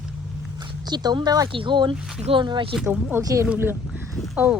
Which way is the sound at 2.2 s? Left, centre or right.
Centre.